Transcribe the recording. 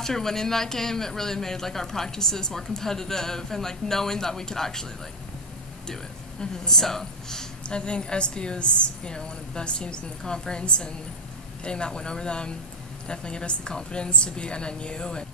After winning that game, it really made like our practices more competitive and like knowing that we could actually like do it. So I think SP was, you know, one of the best teams in the conference, and getting that win over them definitely gave us the confidence to beat NNU.